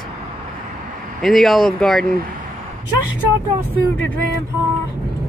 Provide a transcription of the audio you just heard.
In the Olive Garden. Just dropped off food to Grandpa.